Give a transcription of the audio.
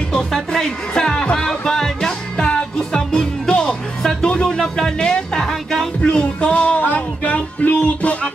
Sa train, sa haba niya, tago sa mundo, sa dulo ng planeta hanggang Pluto. Hanggang Pluto.